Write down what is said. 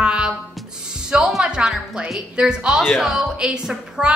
Have so much on our plate. There's also a surprise.